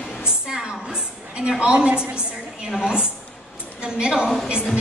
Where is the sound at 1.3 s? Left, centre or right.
Right.